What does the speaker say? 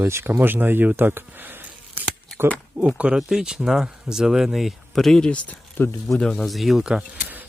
Можна її отак укоротити на зелений приріст. Тут буде у нас гілка.